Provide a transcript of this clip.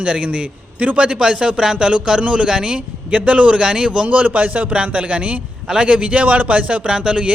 జరిగింది. తిరుపతి పరిసర ప్రాంతాలు, కర్నూలు కానీ, గిద్దలూరు కానీ, ఒంగోలు పరిసర ప్రాంతాలు కానీ, అలాగే విజయవాడ పరిసర ప్రాంతాలు,